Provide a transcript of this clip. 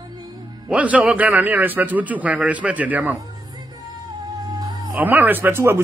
Wɔn sɛ wɔ Ghana ne respect wotu kwan fɛ respect yɛde ama wo. Ɔma respect wɔ.